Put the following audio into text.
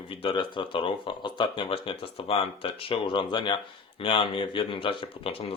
Wideorejestratorów. Ostatnio właśnie testowałem te trzy urządzenia. Miałem je w jednym czasie podłączone do